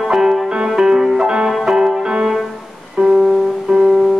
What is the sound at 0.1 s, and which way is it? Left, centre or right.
Music, centre.